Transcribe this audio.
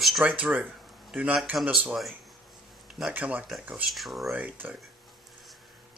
Straight through. Do not come this way. Do not come like that. Go straight through.